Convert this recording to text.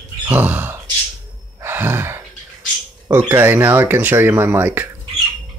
Okay, now I can show you my mic.